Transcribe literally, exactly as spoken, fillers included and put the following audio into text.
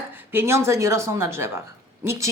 Pieniądze nie rosną na drzewach. Nikt ci